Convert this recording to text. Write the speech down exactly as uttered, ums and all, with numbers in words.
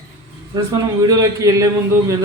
Friends, మనం వీడియోలోకి వెళ్ళే ముందు మీ.